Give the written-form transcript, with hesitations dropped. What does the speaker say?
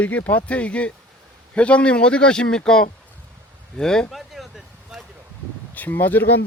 이게 밭에 이게 회장님 어디 가십니까? 예? 침 맞으러 간다.